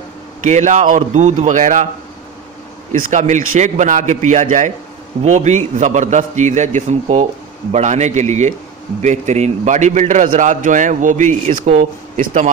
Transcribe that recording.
केला और दूध वगैरह इसका मिल्क शेक बना के पिया जाए, वो भी ज़बरदस्त चीज़ है, जिस्म को बढ़ाने के लिए बेहतरीन। बॉडी बिल्डर हज़रात जो हैं वो भी इसको इस्तेमाल।